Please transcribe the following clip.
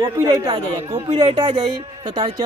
Copyright आ जाई, copyright आ जाई तो तार।